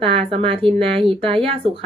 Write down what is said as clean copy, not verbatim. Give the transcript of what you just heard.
Samādinnā hitāya sukhāya.